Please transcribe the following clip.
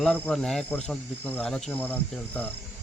ಎಲ್ಲರೂ ಕೂಡ ನ್ಯಾಯ ಕೊಡಿಸುವಂಥ ದಿಕ್ಕಿನಲ್ಲಿ ಆಲೋಚನೆ ಮಾಡೋ ಅಂತ ಹೇಳ್ತಾ.